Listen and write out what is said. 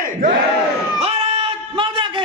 Bharat Mata.